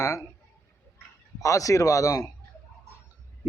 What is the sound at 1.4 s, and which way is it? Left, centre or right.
Speech, left.